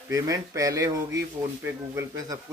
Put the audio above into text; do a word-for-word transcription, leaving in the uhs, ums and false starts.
Payment पहले होगी, phone पे, गूगल पे सब कुछ।